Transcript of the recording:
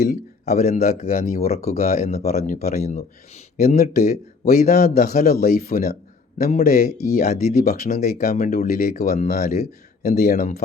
അവരെന്താക്കുക, നീ ഉറക്കുക എന്ന് പറയുന്നു. എന്നിട്ട് വൈദാ ദഹല ലൈഫുന, നമ്മുടെ ഈ അതിഥി ഭക്ഷണം കഴിക്കാൻ വേണ്ടി ഉള്ളിലേക്ക് വന്നാൽ എന്ത് ചെയ്യണം?